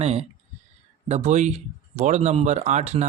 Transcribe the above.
Dabhoi ward number 8ના.